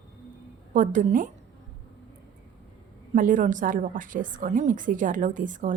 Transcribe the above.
పొద్దున్నే మళ్ళీ 2 సార్లు వాష్ చేసుకొని మిక్సీ జార్లోకి తీసుకోవాలి.